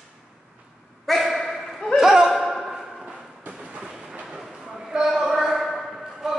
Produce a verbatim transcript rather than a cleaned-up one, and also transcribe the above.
Break. Tunnel. Go over.